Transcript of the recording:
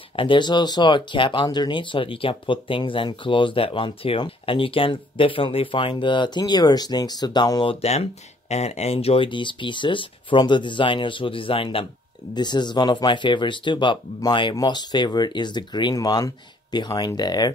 And there's also a cap underneath so that you can put things and close that one too. And you can definitely find the Thingiverse links to download them and enjoy these pieces from the designers who designed them. This is one of my favorites too, but my most favorite is the green one behind there.